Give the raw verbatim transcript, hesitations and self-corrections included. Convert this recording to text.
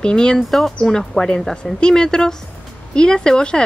Pimiento unos cuarenta centímetros y la cebolla de